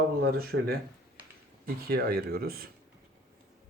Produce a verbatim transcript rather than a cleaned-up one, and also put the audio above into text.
Kabloları şöyle ikiye ayırıyoruz.